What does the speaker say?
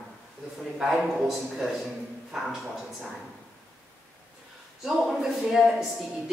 also von den beiden großen Kirchen, verantwortet sein. So ungefähr ist die Idee.